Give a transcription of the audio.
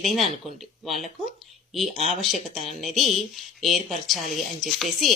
ఏదైనా అనుకోండి, వాళ్లకు ఈ ఆవశ్యకత అనేది ఏర్పరచాలి అని చెప్పేసి.